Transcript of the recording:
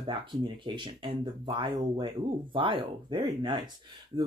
About communication and the vile way. Ooh, vile. Very nice. The